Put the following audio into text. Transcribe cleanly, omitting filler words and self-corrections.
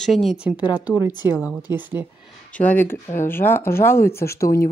Повышение температуры тела. Вот если человек жалуется, что у него